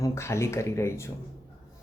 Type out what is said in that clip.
હું ખાલી કરી રહી છું.